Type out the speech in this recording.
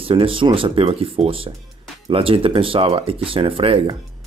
Nessuno sapeva chi fosse. La gente pensava: e chi se ne frega.